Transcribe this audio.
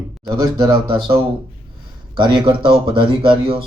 ધગશ ધરાવતા સૌ કાર્યકર્તાઓ, પદાધિકારીઓ.